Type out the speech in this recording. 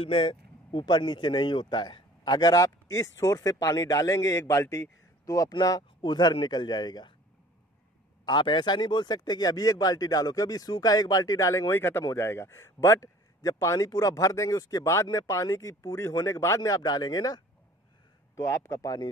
में ऊपर नीचे नहीं होता है। अगर आप इस छोर से पानी डालेंगे एक बाल्टी तो अपना उधर निकल जाएगा। आप ऐसा नहीं बोल सकते कि अभी एक बाल्टी डालो, क्योंकि अभी सूखा एक बाल्टी डालेंगे वही ख़त्म हो जाएगा। बट जब पानी पूरा भर देंगे उसके बाद में, पानी की पूरी होने के बाद में आप डालेंगे ना, तो आपका पानी।